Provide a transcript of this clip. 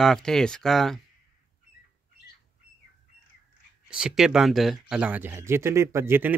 रुकावट हिस का सिक्के बंद इलाज है। जितनी।